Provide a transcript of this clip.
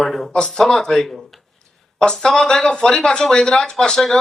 માંડ્યો, અસ્થમા થઈ ગયો. અસ્થમા થઈ ગયો, ફરી પાછો વૈદરાજ પાસે ગયો.